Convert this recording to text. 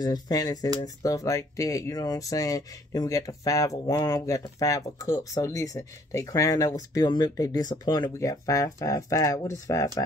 And fantasies and stuff like that, you know what I'm saying? Then we got the Five of Wands, we got the Five of Cups. So listen, they crying over spilled milk, they disappointed. We got 555. What is 555?